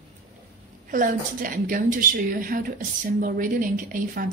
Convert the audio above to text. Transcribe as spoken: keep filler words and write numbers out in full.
Hello, today I'm going to show you how to assemble Radiolink A five.